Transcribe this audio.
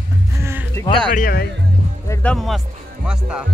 बहुत बढ़िया भाई, एकदम मस्त। मस्त।